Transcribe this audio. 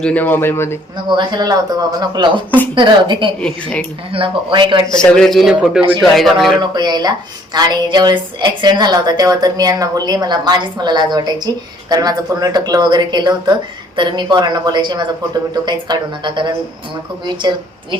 जुन्या मोबाईल मध्ये. नको, कशाला लावतो बाबा, नको लावू, राहू दे. एक साईड. नको, वाईट वाटतं. सगळे जुने फोटो बिटो अशी वेळ कोणावर आहेत आपल्याकडे. नको यायला. आणि ज्यावेळेस ॲक्सिडेंट झाला होता तेव्हा तर मी यांना बोलली, मला माझीच मला लाज वाटायची, कारण माझं पूर्ण टकलं वगैरे केलं होतं. तर मी पोरांना बोलायचे, माझा फोटो बिटो काहीच काढू नका, कारण खूप विचार.